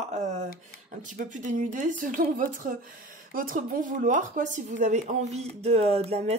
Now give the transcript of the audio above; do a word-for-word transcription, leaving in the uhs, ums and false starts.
Euh, un petit peu plus dénudée selon votre, votre bon vouloir, quoi, si vous avez envie de, de la mettre.